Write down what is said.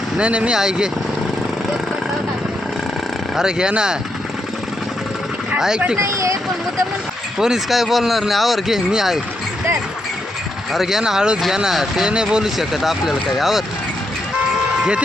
नाही नाही, मी आहे, घे. अरे घे ना. ऐक ते. नाहीये पण मुद्दामून. कोणीच काय बोलणार नाही. आवर, घे, मी आहे. धर. अरे घे ना, हळूच घे ना. ते नाही बोलू शकत आपल्याला काही. आवर, घेते.